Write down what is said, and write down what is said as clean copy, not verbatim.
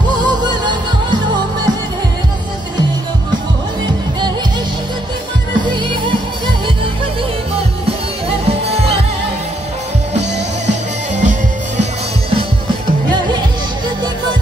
खूब लगा लो पहरे रस्ते लब बोले, यही इश्क की मर्जी है, यही रब दी मर्जी है, यही इश्क की।